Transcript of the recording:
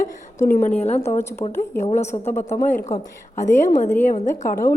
துணிமணியெல்லாம் துவைச்சி போட்டு எவ்வளோ சுத்தபத்தமாக இருக்கும். அதே மாதிரியே வந்து கடவுள்.